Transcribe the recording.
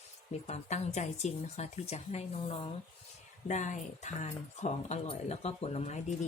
มีความตั้งใจจริงนะคะ ที่จะให้น้องๆได้ทานของอร่อยแล้วก็ผลไม้ดีๆ